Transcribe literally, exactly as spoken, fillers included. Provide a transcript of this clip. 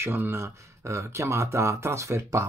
Eh, chiamata Transfer Power.